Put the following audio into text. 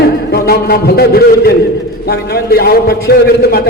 ನಾವು ಹೊಲದಾಗ ಬಿಡೋ ಇದ್ದೇವೆ. ನಾವು ಇನ್ನೊಂದು ಯಾವ ಪಕ್ಷದ ವಿರುದ್ಧ ಮಾತಾಡ.